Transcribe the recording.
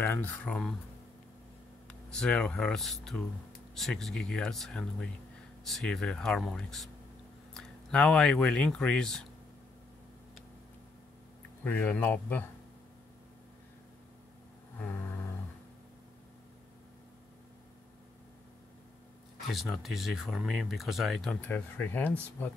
Band from 0 Hertz to 6 gigahertz, and we see the harmonics. Now I will increase with a knob. It is not easy for me because I don't have free hands, but